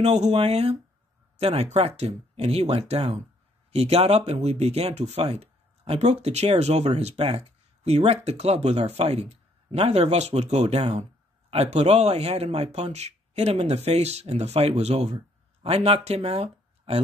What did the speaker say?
Know who I am? Then I cracked him, and he went down. He got up and we began to fight. I broke the chairs over his back. We wrecked the club with our fighting. Neither of us would go down. I put all I had in my punch, hit him in the face, and the fight was over. I knocked him out. I